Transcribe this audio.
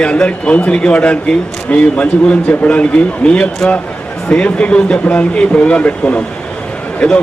అందరికి కౌన్సిలింగ్ ఇవ్వడానికి, మీ మంచి గురించి చెప్పడానికి, మీ యొక్క సేఫ్టీ గురించి చెప్పడానికి ఈ ప్రోగ్రాం పెట్టుకున్నాం. ఏదో.